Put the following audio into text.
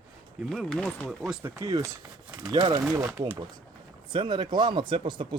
І ми вносили ось такий ось Яраміла комплекс. Це не реклама, це просто.